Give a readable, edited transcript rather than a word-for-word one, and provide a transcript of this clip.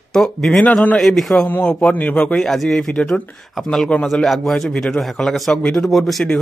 তো বিভিন্ন ধৰণৰ এই বিষয়সমূহৰ ওপৰত নিৰ্ভৰ কৰি আজিৰ এই ভিডিঅ'টোত আপোনালোকৰ মাজলৈ আগবঢ়াইছোঁ। ভিডিঅ'টো শেষলৈকে চাওক। ভিডিঅ'টো বহুত বেছি দীঘল।